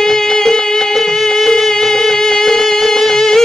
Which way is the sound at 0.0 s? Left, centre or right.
Centre.